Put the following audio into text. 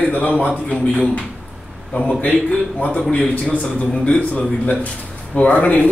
இதெல்லாம் மாற்றிக்க முடியும். நம்ம கைக்கு மாற்றக்கூடிய விஷயங்கள் சிலது உண்டு, சிலது இல்லை. இப்போ வாகனம்.